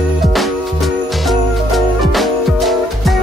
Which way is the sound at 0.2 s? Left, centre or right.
Centre.